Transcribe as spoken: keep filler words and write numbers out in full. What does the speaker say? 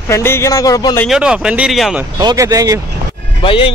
ഫ്രണ്ടിൽ ഇരിക്കണ കുഴപ്പമുണ്ടോ? ഇങ്ങോട്ട് വാ, ഫ്രണ്ടിൽ ഇരിക്കാന്ന്. Okay, thank you. Bye.